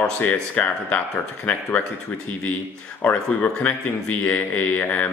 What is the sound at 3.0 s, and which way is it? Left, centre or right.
Speech, left.